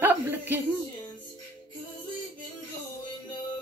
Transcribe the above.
Republican.